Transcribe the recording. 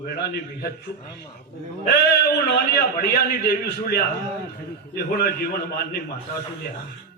વેળાની વિહત છું. એ હું નોનિયા ભડિયાની દેવી છું લ્યા, એ હોળા જીવન માનની માતા છું લ્યા.